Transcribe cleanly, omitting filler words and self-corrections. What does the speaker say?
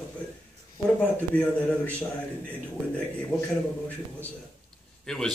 But what about to be on that other side and to win that game? What kind of emotion was that? It was.